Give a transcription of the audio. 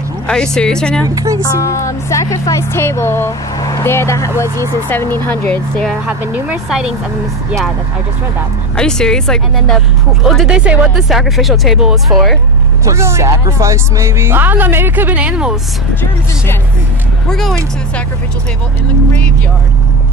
Are you serious right now? Sacrifice table there that was used in 1700s. There have been numerous sightings of yeah, I just read that. Are you serious? Like, and then the well, did they say what the sacrificial table was for? To sacrifice, maybe? I don't know. Maybe it could have been animals. Germs and gents. We're going to the sacrificial table in the graveyard.